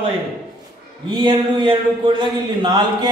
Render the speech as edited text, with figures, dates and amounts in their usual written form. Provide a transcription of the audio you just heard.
ಇದೆ. ಈ ಎರಡು ಎರಡು ಕೂಡಿದಾಗ ಇಲ್ಲಿ ನಾಲ್ಕೇ.